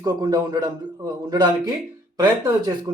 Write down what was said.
ఉండడానికి ప్రయత్నాలు చేసుకుంటున్నారు.